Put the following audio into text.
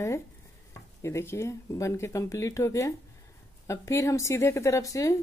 है। ये देखिए बन के कंप्लीट हो गया। अब फिर हम सीधे की तरफ से।